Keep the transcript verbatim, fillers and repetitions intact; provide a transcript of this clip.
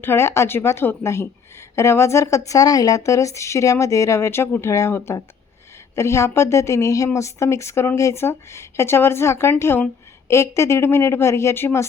गुठळ्या अजिबात होत नाही. रवा जर कच्चा राहिला तरच शिऱ्यामध्ये रव्याच्या गुठळ्या होतात. तर ह्या पद्धतीने हे मस्त मिक्स करून घ्यायचं. ह्याच्यावर झाकण ठेवून एक ते दीड मिनिटभर ह्याची मस्त.